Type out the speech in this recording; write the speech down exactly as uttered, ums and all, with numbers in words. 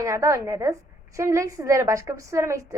Oyunlarda oynarız. Şimdilik sizlere başka bir şey söylemek istiyorum.